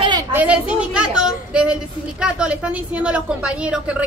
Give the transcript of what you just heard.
Desde el sindicato le están diciendo a los compañeros que el